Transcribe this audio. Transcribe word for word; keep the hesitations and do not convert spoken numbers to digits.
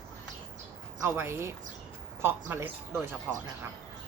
เอาไว้ เพาะเมล็ดโดยเฉพาะนะครับ